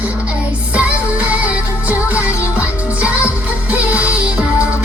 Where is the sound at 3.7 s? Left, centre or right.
Right.